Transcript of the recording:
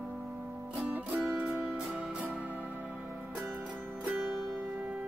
(no speech)